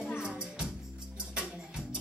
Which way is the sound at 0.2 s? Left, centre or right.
Centre.